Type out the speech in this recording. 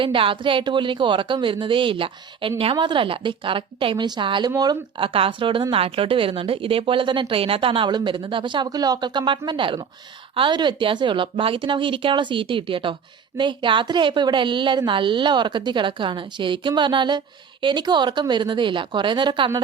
രാത്രിയായിട്ട് പോലും എനിക്ക് ഉറക്കം വരുന്നതേ ഇല്ല. ഞാൻ മാത്രമല്ല, ദേ കറക്റ്റ് ടൈമിൽ ശാലുമോളും കാസർഗോഡ് നിന്ന് നാട്ടിലോട്ട് വരുന്നുണ്ട്. ഇതേപോലെ തന്നെ ട്രെയിനകത്താണ് അവളും വരുന്നത്. പക്ഷെ അവൾക്ക് ലോക്കൽ കമ്പാർട്ട്മെന്റ് ആയിരുന്നു. ആ ഒരു വ്യത്യാസമേ ഉള്ളൂ. ഭാഗ്യത്തിന് അവൾക്ക് ഇരിക്കാനുള്ള സീറ്റ് കിട്ടി കേട്ടോ. ദേ രാത്രിയായപ്പോൾ ഇവിടെ എല്ലാവരും നല്ല ഉറക്കത്തിൽ കിടക്കുകയാണ്. ശരിക്കും പറഞ്ഞാൽ എനിക്ക് ഉറക്കം വരുന്നതേ ഇല്ല. കുറേ നേരം കണ്ണട.